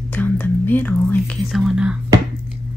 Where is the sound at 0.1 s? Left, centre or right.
Centre.